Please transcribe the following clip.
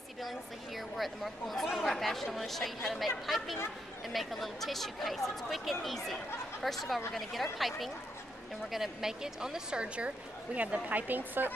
Billingsley here. We're at the Martha Boland School of Art Fashion. I want to show you how to make piping and make a little tissue case. It's quick and easy. First of all, we're going to get our piping and we're going to make it on the serger. We have the piping foot.